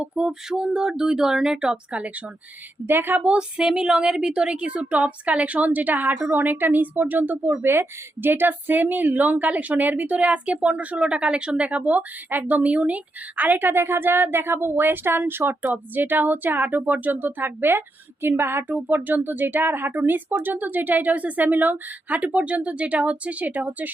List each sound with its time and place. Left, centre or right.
0.0 s a woman's voice: centre
2.8 s a woman's voice: right